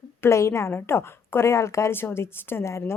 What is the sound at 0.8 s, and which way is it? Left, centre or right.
A woman's voice, left.